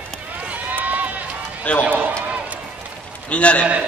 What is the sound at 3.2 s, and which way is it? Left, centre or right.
Speech, left.